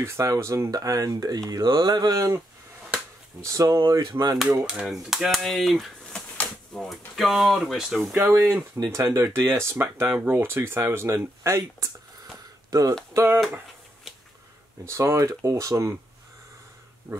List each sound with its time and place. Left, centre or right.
0.0 s speech: right
1.5 s a sound: right
3.3 s speech: right
4.0 s speech: right
4.5 s speech: centre
6.3 s a sound: centre
7.2 s speech: centre
8.2 s speech: right
13.1 s speech: right
14.9 s speech: right
17.1 s pig: right